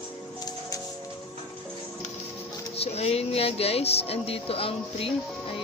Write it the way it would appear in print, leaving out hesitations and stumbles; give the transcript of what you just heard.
So, ayun nga guys, andito ang tree.